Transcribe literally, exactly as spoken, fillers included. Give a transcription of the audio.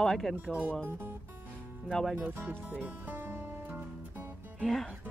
I can go on. Now I know she's safe. Yeah.